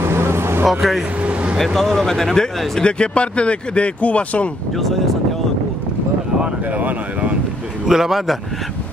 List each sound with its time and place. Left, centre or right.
0.0 s vehicle: right
0.7 s speech: centre
1.2 s vehicle: right
1.6 s speech: centre; by 4.5 s left
4.7 s speech: centre
6.4 s speech: right
7.8 s a man's voice: centre